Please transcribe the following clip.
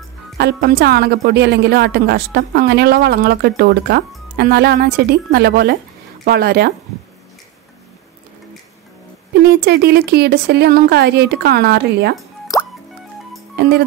അല്പം ചാണകപ്പൊടി അല്ലെങ്കിൽ ആട്ടുംകാഷ്ടം അങ്ങനെയുള്ള വളങ്ങളൊക്കെ ഇട്ട് കൊടുക്കുക. എന്നാലാണ് ആ ചെടി നല്ലപോലെ വളരുക. പിന്നെ ഈ ചെടിയിൽ കീടശല്യമൊന്നും കാര്യമായിട്ട് കാണാറില്ല.